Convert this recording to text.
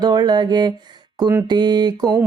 ಕುಂತಿ.